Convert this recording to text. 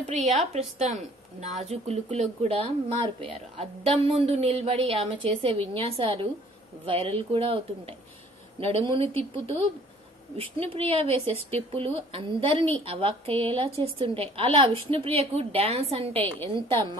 ప్రియ ప్రస్తుతం నాజుకు లుక్కులకు కూడా మారిపోయారు. అద్దం ముందు నిలబడి ఆమె చేసే విన్యాసాలు వైరల్ కూడా అవుతుంటాయి. నడుమును తిప్పుతూ విష్ణుప్రియ వేసే స్టెప్పులు అందరినీ అవాక్కయ్యేలా చేస్తుంటాయి. అలా విష్ణుప్రియకు డ్యాన్స్ అంటే ఎంత